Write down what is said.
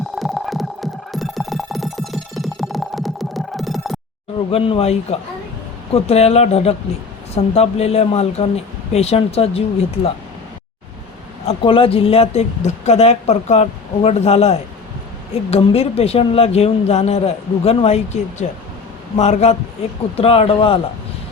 रुग्णवाहिका कुत्र्याला धडकली, संतापलेल्या मालकाने पेशंटचा जीव घेतला. अकोला जिल्ह्यात एक धक्कादायक प्रकार उघड झाला आहे. एक गंभीर पेशंटला घेऊन जाणाऱ्या रुग्णवाहिकेच्या मार्गात एक कुत्रा आडवा आला.